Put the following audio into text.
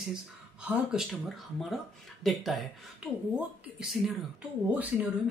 हर customer हमारा देखता है। तो वो सिनेरियो में।